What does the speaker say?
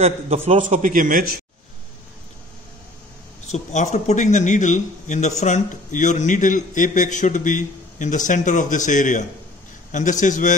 At the fluoroscopic image. So after putting the needle in the front, your needle apex should be in the center of this area, and this is where